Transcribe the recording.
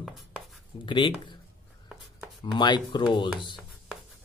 Greek micros.